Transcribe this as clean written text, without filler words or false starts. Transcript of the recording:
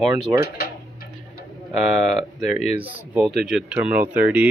Horns work. There is voltage at terminal 30.